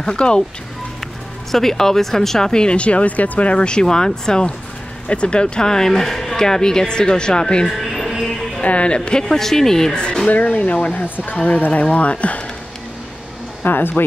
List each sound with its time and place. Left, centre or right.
0.0 s speech: left
1.5 s speech: centre
7.6 s a sound: centre
8.6 s speech: left
9.3 s speech: centre
10.3 s speech: left
13.7 s speech: left